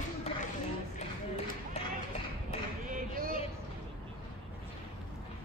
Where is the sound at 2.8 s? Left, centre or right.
Right.